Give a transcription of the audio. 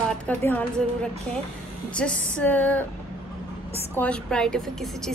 बात का ध्यान ज़रूर रखें, जिस स्कॉच ब्राइट या फिर किसी चीज़।